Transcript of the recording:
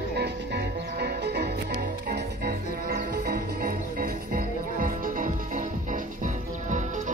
(no speech)